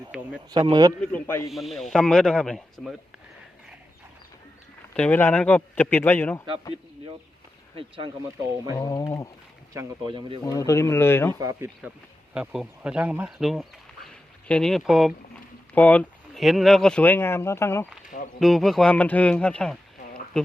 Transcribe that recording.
12 เมตร Submerse ลึกลงไปอีกมันไม่ออก Submerse นะครับนี่ Submerse แต่เวลานั้นก็จะปิดไว้อยู่เนาะ ครับปิดเดี๋ยวให้ช่างเขามาโตไหม อ๋อ ช่างเขาโตยังไม่เรียบร้อย อ๋อตัวนี้มันเลยเนาะ มีฝาปิดครับ ครับผมเอาช่างมาดู แค่นี้พอเห็นแล้วก็สวยงามแล้วทั้งเนาะ ครับผม ดูเพื่อความบันเทิงครับช่าง ครับ